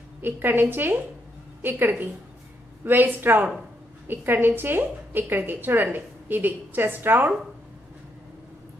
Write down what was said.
ఇక్కడి నుంచి ఇక్కడికి, వేస్ట్ రౌండ్ ఇక్కడి నుంచి ఇక్కడికి. చూడండి, ఇది చెస్ట్ రౌండ్.